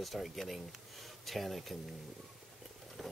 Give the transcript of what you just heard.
Start getting tannic and.